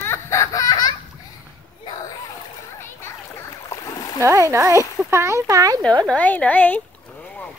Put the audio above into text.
Nữa đi, nữa đi, phái, phái, nữa, nữa đi, nữa đi.